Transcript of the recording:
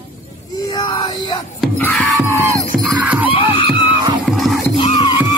Iya, iya.